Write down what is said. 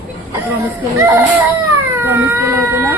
Promise केलं होतं ना? प्रॉमिस केलं होतं ना?